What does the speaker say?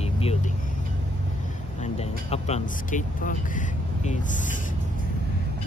Building. And then Upland Skate Park is.